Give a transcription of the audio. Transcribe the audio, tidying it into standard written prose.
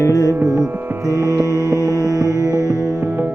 ಬೆಳಗುತ್ತೆ.